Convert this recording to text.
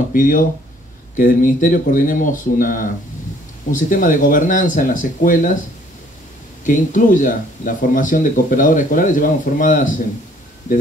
Nos pidió que del Ministerio coordinemos un sistema de gobernanza en las escuelas que incluya la formación de cooperadoras escolares. Llevamos formadas desde